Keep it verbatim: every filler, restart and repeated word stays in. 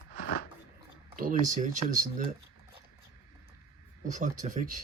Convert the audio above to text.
Dolayısıyla içerisinde ufak tefek.